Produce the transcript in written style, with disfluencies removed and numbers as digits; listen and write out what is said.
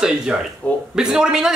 た意義あり。別に俺みんなで。